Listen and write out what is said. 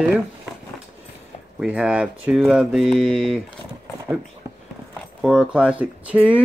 We have two of the Horror Classic 2.